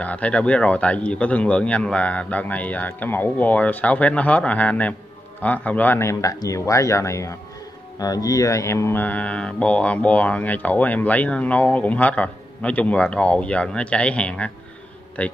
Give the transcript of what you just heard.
Thấy ra biết rồi, tại vì có thương lượng với anh là đợt này cái mẫu bo 6 phét nó hết rồi ha anh em. Đó, hôm đó anh em đặt nhiều quá, giờ này với em bo ngay chỗ em lấy nó cũng hết rồi. Nói chung là đồ giờ nó cháy hàng ha. Thì.